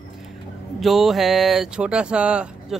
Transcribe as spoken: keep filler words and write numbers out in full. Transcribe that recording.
जो है छोटा सा जो।